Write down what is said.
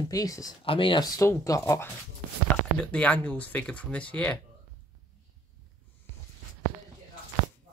Pieces. I mean, I've still got the annuals figure from this year.